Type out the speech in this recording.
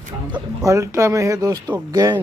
Ultra में है दोस्तों गैंग।